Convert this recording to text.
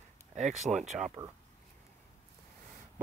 Excellent chopper.